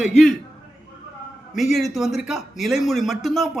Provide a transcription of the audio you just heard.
இழ் மெய்யெழுத்து வந்திருக்கா? நிலைமொழி மட்டும்தான்.